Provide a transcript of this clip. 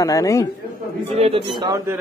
आना है नहीं, इसीलिए तो डिस्काउंट दे।